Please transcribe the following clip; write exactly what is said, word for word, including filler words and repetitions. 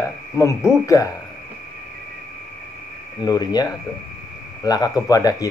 membuka nurnya tuh, laka kepada kita.